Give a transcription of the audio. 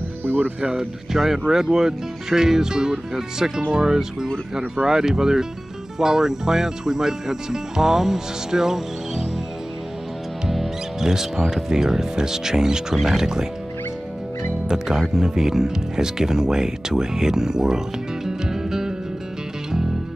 We would have had giant redwood trees, we would have had sycamores, we would have had a variety of other flowering plants, we might have had some palms still. This part of the earth has changed dramatically. The Garden of Eden has given way to a hidden world.